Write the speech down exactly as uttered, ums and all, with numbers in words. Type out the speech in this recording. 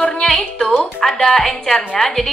Teksturnya itu ada encernya, jadi.